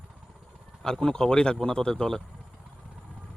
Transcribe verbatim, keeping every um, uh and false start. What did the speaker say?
আর কোনো খবরই থাকবো না তোদের দলে।